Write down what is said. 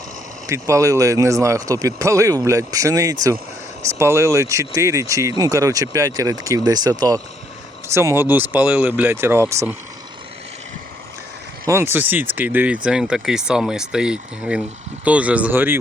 Підпалили, не знаю, хто підпалив, блядь, пшеницю. Спалили 4 чи, ну, коротше, 5 рядків десь отак. В цьому году спалили, блядь, рапсом. Вон сусідський, дивіться, він такий самий стоїть. Він теж згорів.